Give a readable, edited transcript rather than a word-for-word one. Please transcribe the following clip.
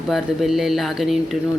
ಬಾರ್ದು, ಬೆಲ್ಲ ಎಲ್ಲ ಹಾಗೆಯೇ ಉಂಟು ನೋಡಿ.